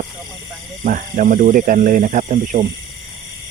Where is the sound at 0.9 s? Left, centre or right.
Right.